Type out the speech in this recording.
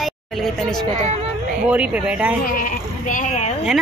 मिल गई तनिष्क को तो बोरी पे बैठा है ना।